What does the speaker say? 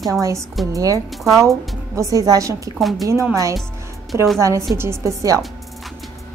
Então, a escolher qual vocês acham que combinam mais para usar nesse dia especial.